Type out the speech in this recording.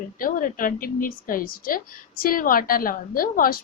விட்டு ஒரு 20 மினிட்ஸ் கழிச்சுட்டு சில் வாட்டரில் வந்து வாஷ்.